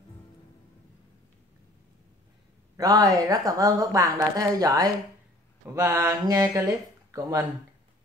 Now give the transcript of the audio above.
Rồi, rất cảm ơn các bạn đã theo dõi và nghe clip của mình.